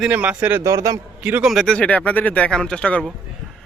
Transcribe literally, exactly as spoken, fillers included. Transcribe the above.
দিনে মাছের দরদাম কীরকম যাইতেছে সেটা আপনাদেরকে দেখানোর চেষ্টা করব।